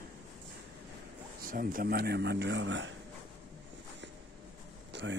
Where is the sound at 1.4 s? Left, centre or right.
Right.